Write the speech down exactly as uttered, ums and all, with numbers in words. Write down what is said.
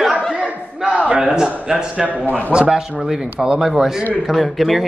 I can't smell. All right, that's, that's step one. Sebastian, we're leaving. Follow my voice. Dude, come here. Give me your hand.